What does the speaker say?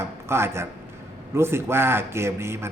ก็อาจจะ รู้สึกว่าเกมนี้มัน